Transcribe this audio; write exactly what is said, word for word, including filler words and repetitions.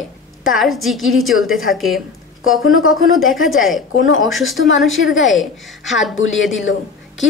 তার জিকিরই চলতে থাকে। কখনো কখনো দেখা যায় কোনো অসুস্থ মানুষের গায়ে হাত বুলিয়ে দিল কি।